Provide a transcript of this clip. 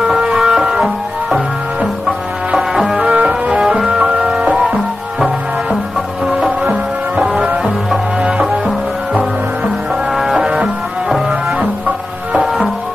(no speech)